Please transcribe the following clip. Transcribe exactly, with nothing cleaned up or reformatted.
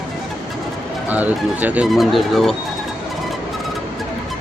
આ રીતનું છે કંઈક મંદિર, જુઓ.